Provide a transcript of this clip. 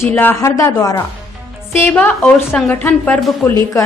जिला हरदा द्वारा सेवा और संगठन पर्व को लेकर।